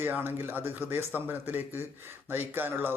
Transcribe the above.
ആണെങ്കിൽ അത് ഹൃദയസ്തംഭനത്തിലേക്ക് നയിക്കാനുള്ള.